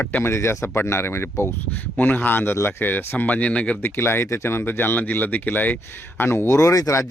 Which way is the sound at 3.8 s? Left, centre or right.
Left.